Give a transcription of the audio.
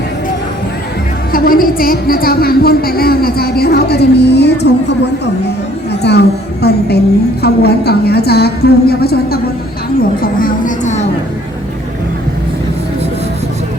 ขบวนที่ 7 นะเจ้า ผ่านพ้นไปแล้วนะเจ้า เดี๋ยวเฮาก็จะมีชมขบวนก๋องยาวนะเจ้า เปิ้นเป๋นขบวนก๋องยาวจากกลุ่มเยาวชนตำบลลำปางหลวงของเฮานะเจ้า